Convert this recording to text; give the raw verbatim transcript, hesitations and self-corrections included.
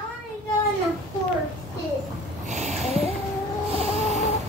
I want to go on the horses.